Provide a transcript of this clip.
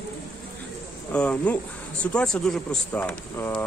Ну, ситуація дуже проста.